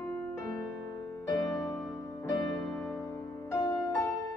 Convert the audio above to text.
(no speech)